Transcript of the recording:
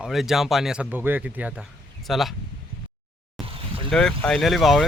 बावळे जाम पाणी असतात, बघूया किती आता. चला मंडळी, फायनली बावळे.